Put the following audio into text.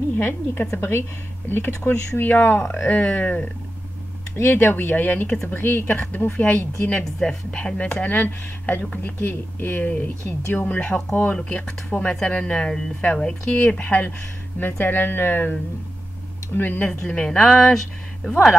المهن اللي كتبغي، اللي كتكون شوية يدوية، يعني كتبغي كنخدموا فيها يدينا بزاف، بحال مثلا هذوك اللي كيديهم الحقول وكيقطفوا مثلا الفواكه، بحال مثلا من الناس ال ménage، voilà.